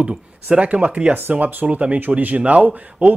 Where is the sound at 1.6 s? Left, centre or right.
Right.